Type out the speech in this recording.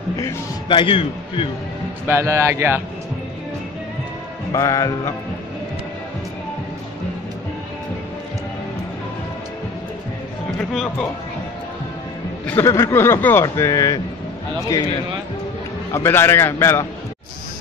Dai, chiudi tu, chiudi tu. Bella raga. Bella. Sto per culo troppo forte. Sto per culo troppo forte. Allora, meno, eh. Vabbè dai raga, bella.